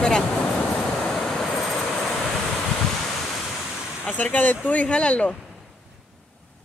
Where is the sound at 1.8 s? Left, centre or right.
Centre.